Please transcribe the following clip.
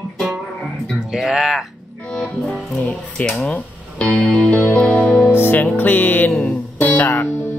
Yeah. นี่เสียง clean จาก